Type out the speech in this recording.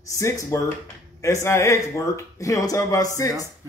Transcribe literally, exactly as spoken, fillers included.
Six work, S I X work. You know what I'm talking about? Six. Yeah.